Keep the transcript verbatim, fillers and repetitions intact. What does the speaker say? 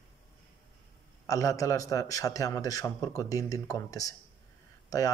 আল্লাহ তাআলার সাথে আমাদের সম্পর্ক দিন দিন কমতেছে। তাই।